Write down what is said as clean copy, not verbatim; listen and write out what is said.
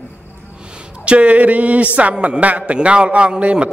ចេរីសមណៈតងោលអង្គនេះ។